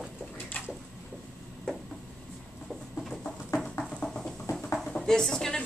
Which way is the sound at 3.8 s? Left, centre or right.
Centre.